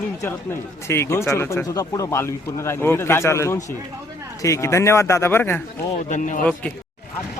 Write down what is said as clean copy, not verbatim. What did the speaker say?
विचारत नाही. 200 ठीक आहे, चालेल, चालेल. रुपयांनी सुद्धा पुढे माल विकून राहिले. इकडे जागेवर ओके, चालेल. 200. ठीक आहे, धन्यवाद दादा बरं का. हो, धन्यवाद. ओके.